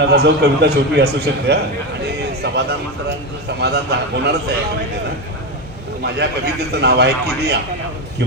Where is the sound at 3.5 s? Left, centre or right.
Right.